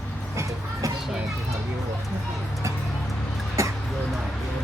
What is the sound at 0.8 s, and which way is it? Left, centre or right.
Speech, right.